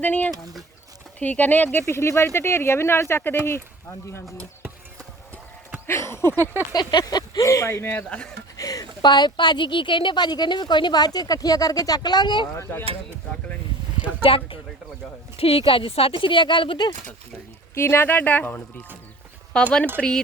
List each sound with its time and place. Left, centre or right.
0.0 s speech: centre
1.9 s speech: left
5.8 s speech: left
6.4 s a sound: right
6.7 s a sound: left
7.4 s speech: left
7.9 s speech: centre
8.5 s a woman's voice: left
12.7 s speech: left
15.8 s speech: left
17.7 s speech: left
19.5 s speech: centre